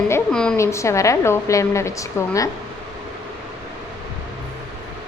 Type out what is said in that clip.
3 நிமிஷம் வரை லோ ஃப்ளேமில் வச்சுக்கோங்க.